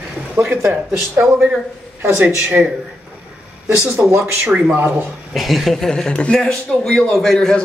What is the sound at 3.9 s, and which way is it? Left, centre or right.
Speech, right.